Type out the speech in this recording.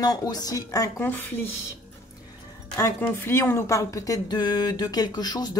Aussi un conflit. Un conflit, on nous parle peut-être de quelque chose, de